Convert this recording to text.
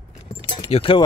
Your